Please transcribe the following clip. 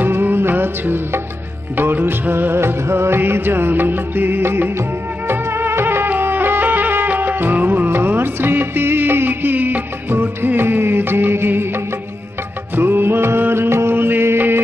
আছো বড় সাধ হয় জানতে। আমার স্মৃতি কি ওঠে জেগে তোমার মনে?